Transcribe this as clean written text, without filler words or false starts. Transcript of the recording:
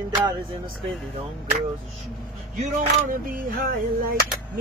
And I spend it on girls and shoes. You don't wanna be high like me.